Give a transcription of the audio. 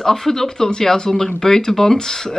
Afgedropt, want ja, zonder buitenband.